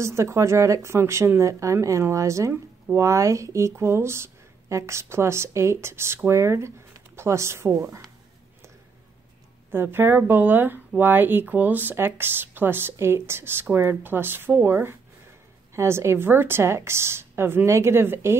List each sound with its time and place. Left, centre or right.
0.0 s speech: right
9.7 s speech: right